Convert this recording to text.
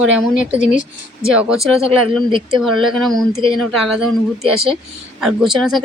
এমনই একটা জিনিস যে অগোছালো থাকলে একদম দেখতে ভালো লাগে না, মন থেকে যেন একটা আলাদা অনুভূতি আসে। আর গোছানো থাকলে।